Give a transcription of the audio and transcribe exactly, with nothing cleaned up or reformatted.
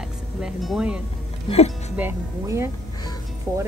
Vergonha. Vergonha. Fora.